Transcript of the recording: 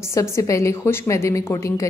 सबसे पहले खुश्क मैदे में कोटिंग।